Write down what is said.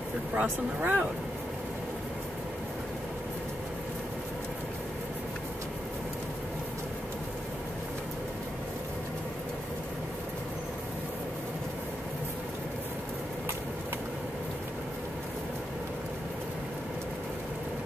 They're crossing the road.